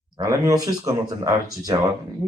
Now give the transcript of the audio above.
Ale mimo wszystko no, ten Arch działa.